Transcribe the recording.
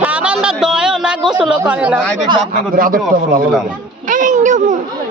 সাবানটা দয়ও না, গোসলও করে না। আদরটা আবার ভালো লাগে।